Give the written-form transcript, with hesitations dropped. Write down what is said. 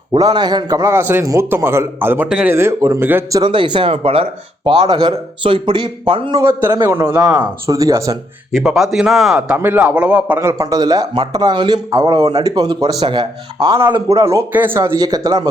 உலகநாயகன் கமலஹாசனின் மூத்த மகள். அது மட்டும் கிடையாது, ஒரு மிகச்சிறந்த இசையமைப்பாளர், பாடகர். ஸோ இப்படி பன்முக திறமை கொண்டவன் தான் ஸ்ருதிஹாசன். இப்போ பார்த்தீங்கன்னா தமிழில் அவ்வளோவா படங்கள் பண்ணுறதில்ல, மற்ற நாங்களையும் அவ்வளோ நடிப்பை வந்து குறைச்சாங்க. ஆனாலும் கூட லோகேஷ் ராஜ் இயக்கத்தில் நம்ம